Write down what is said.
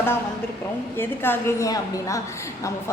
தான் வந்திருக்கிறோம். எதுக்காக ஏன் அப்படின்னா நம்ம.